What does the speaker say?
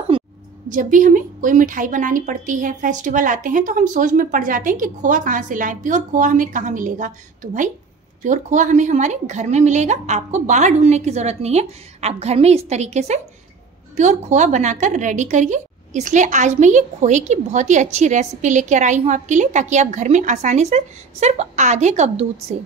जब भी हमें कोई मिठाई बनानी पड़ती है, फेस्टिवल आते हैं, तो हम सोच में पड़ जाते हैं कि खोआ कहाँ से लाएं, प्योर खोआ हमें कहाँ मिलेगा। तो भाई प्योर खोआ हमें हमारे घर में मिलेगा, आपको बाहर ढूंढने की ज़रूरत नहीं है। आप घर में इस तरीके से प्योर खोआ बनाकर रेडी करिए। इसलिए आज मैं ये खोए की बहुत ही अच्छी रेसिपी लेकर आई हूँ आपके लिए, ताकि आप घर में आसानी से सिर्फ आधे कप दूध से।